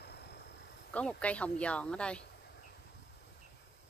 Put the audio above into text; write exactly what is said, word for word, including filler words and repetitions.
Có một cây hồng giòn ở đây.